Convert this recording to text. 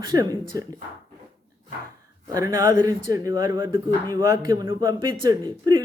క్షమించండి, వారిని ఆదరించండి, వారి వద్దకు నీ వాక్యమును పంపించండి. ప్రియులు.